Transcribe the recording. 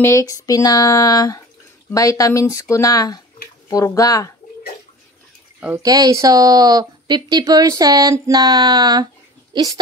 Mix, pina vitamins ko na. Purga. Okay, so 50% na.